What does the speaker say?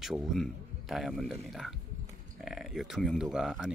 좋은 다이아몬드입니다. 이 투명도가 안에.